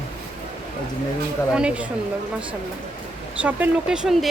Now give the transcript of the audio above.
এই যে maroon colour. অনেক সুন্দর মাশাআল্লাহ। শপের লোকেশন দিয়ে।